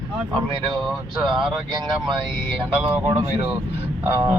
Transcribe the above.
మీరు ఆరోగ్యంగా మా ఈ ఎండలో కూడా మీరు.